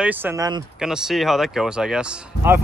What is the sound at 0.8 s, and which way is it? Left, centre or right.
Speech, centre.